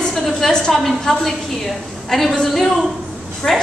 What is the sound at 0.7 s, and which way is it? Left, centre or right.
A woman's voice, centre.